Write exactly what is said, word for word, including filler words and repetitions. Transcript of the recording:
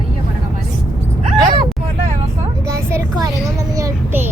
Guys, ഒരു കൊരങ്ങൻ വന്ന് ഞാൻ.